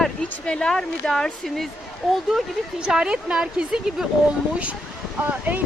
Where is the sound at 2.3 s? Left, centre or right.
Centre.